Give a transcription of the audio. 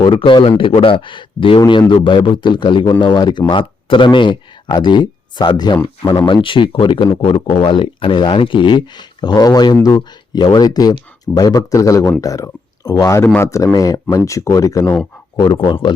కోరుకోవాలంటే కూడా దేవుని యందు భయభక్తులు కలిగి ఉన్న వారికి మాత్రమే అది సాధ్యం. మన మంచి కోరికను కోరుకోవాలి అనే దానికి యెహోవా యందు ఎవరైతే భయభక్తులు కలిగి ఉంటారో వారు మాత్రమే మంచి కోరికను.